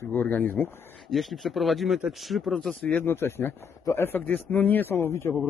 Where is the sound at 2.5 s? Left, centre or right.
Centre.